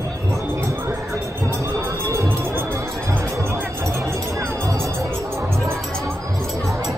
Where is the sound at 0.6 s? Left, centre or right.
Right.